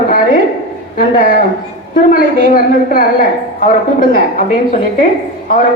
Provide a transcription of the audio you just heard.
சொல்றாரு, அந்த திருமலை தேவர்னு இருக்கிறாருல்ல, அவரை கூப்பிடுங்க அப்படின்னு சொல்லிட்டு அவரை.